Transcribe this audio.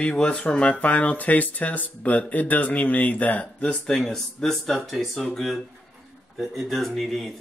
Was for my final taste test, but it doesn't even need that. This stuff tastes so good that it doesn't need anything.